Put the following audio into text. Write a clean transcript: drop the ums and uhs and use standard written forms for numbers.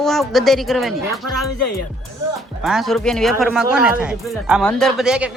ગદ્દારી કરવાની. વેફર આવી જાય યાર. 500 રૂપિયાની વેફરમાં કોને થાય? આમ અંદર બધા એક એક.